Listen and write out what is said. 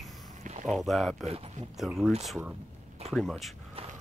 all that, but the roots were pretty much